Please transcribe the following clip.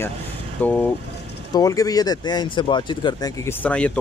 तो तोल के भी ये देते हैं, इनसे बातचीत करते हैं कि किस तरह ये।